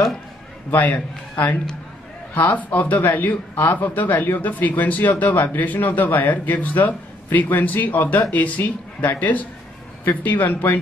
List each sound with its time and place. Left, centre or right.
0.7 s a man's voice: left
2.3 s a man's voice: left